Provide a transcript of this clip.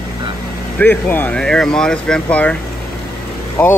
Big one, an Eremotus vampire. Oh,